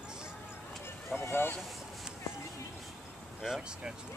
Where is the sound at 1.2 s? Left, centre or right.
Left.